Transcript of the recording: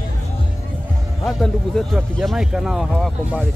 Hata ndugu zetu wa Kijamaika nao hawako mbali.